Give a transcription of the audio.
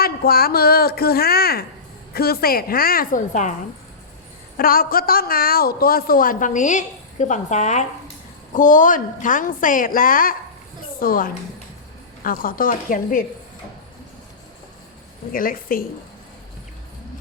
านขวามือคือ 5 คือเศษ5ส่วน3เราก็ต้องเอาตัวส่วนฝั่งนี้คือฝั่งซ้าย คูณทั้งเศษและส่วน เอาขอโทษเขียนผิด เขียนเลข4